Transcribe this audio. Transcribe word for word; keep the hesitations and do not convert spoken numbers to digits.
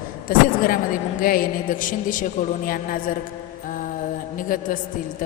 तसेच घरामध्ये मुंग्या येणे, दक्षिण दिशेकडून यांना जर निघत असतील तर.